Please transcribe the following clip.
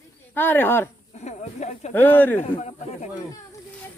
আরে হর।